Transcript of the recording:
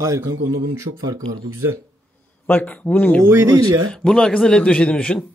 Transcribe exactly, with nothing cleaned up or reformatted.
Hayır kanka, onda bunun çok farkı var. Bu güzel. Bak bunun gibi. O iyi değil ya. Bunun arkasında led döşediğini düşün.